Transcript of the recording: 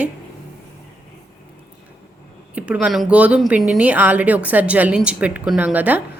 ఇప్పుడు మనం గోధుమ పిండిని ఆల్రెడీ ఒకసారి జల్లించి పెట్టుకున్నాం కదా.